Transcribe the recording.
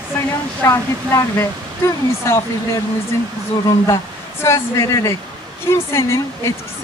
Sayın şahitler ve tüm misafirlerimizin huzurunda söz vererek kimsenin etkisi